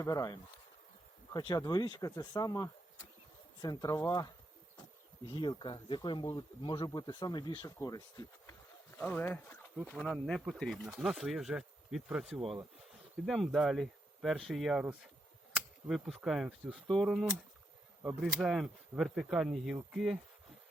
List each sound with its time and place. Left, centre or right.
0.0 s speech: centre
5.3 s speech: left; by 20.1 s centre